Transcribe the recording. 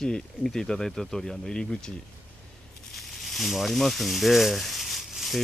見ていただいた通り、入り口にもありますんで、手